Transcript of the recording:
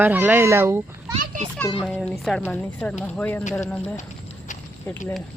બહાર હલાવી લાવું. સ્કૂલમાં, નિશાળમાં હોય અંદર ને અંદર એટલે.